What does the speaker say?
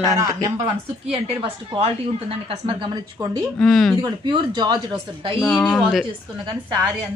Number 1 Sukki అంటే first quality ఉంటుందండి, customer గమనించుకోండి. ఇదిగోండి, ప్యూర్ జార్జెట్ వస్తుంది. డైలీ వాష్ చేసుకున్నా కానీ శారీ.